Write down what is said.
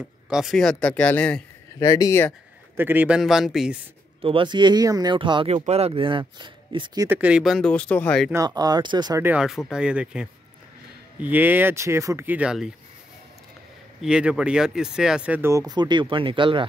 काफ़ी हद तक कह लें रेडी है, तकरीबन 1 पीस। तो बस यही हमने उठा के ऊपर रख देना है। इसकी तकरीबन दोस्तों हाइट ना 8 से 8.5 फुट है। ये देखें, ये है 6 फुट की जाली, ये जो पड़ी है, और इससे ऐसे 2 फुट ही ऊपर निकल रहा है।